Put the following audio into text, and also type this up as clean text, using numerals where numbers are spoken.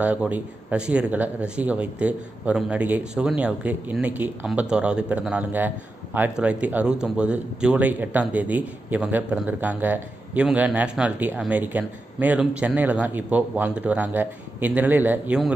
கோடி ரசிகர்களை ரசிக்க வைத்து வரும் நடிகை சுகன்யாவுக்கு இன்னைக்கு 51வது பிறந்த நாளுங்க. 1969 ஜூலை 8ஆம் தேதி இவங்க பிறந்திருக்காங்க. இவங்க நேஷ்னாலிட்டி அமெரிக்கன். மேலும் சென்னையில் தான் இப்போது வாழ்ந்துட்டு வராங்க. இந்த நிலையில் இவங்க.